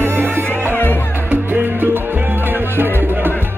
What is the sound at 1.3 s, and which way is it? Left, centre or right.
Music, right.